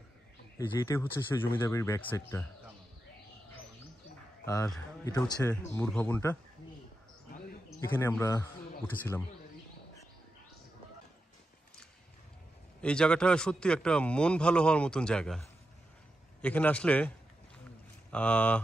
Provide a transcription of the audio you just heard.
এই যে এটাই হচ্ছে সেই জমিদার বাড়ির ব্যাক সাইডটা, আর এটা হচ্ছে মূল ভবনটা। এখানে আমরা উঠেছিলাম। এই জায়গাটা সত্যি একটা মন ভালো হওয়ার মতন জায়গা। এখানে আসলে।